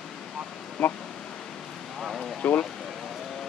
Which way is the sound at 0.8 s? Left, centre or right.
Left.